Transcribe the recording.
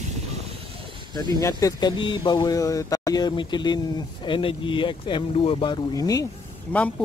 Jadi nyata sekali bahawa tayar Michelin Energy XM2 baru ini mampu